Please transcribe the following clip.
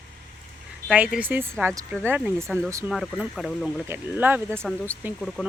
Gayatri sis, Raj brother, நீங்கள் சந்தோஷமாக இருக்கணும். கடவுள் உங்களுக்கு எல்லா வித சந்தோஷத்தையும் கொடுக்கணும்.